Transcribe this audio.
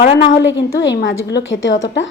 কড়া না হলে কিন্তু এই মাছগুলো খেতে অতটা